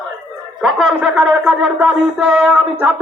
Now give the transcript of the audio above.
সকল বেকারের কাজের দাবিতে আমি ছাত্র।